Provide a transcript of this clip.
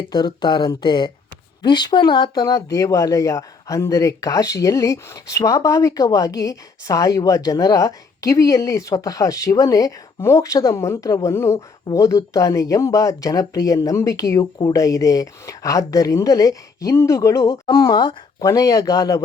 ತರುತ್ತಾರಂತೆ. ವಿಶ್ವನಾಥನ ದೇವಾಲಯ ಅಂದರೆ ಕಾಶಿಯಲ್ಲಿ ಸ್ವಾಭಾವಿಕವಾಗಿ ಸಾಯುವ ಜನರ ಕಿವಿಯಲ್ಲಿ ಸ್ವತಃ ಶಿವನೇ ಮೋಕ್ಷದ ಮಂತ್ರವನ್ನು ಓದುತ್ತಾನೆ ಎಂಬ ಜನಪ್ರಿಯ ನಂಬಿಕೆಯೂ ಕೂಡ ಇದೆ. ಆದ್ದರಿಂದಲೇ ಹಿಂದೂಗಳು ತಮ್ಮ ಕೊನೆಯಗಾಲವನ್ನು.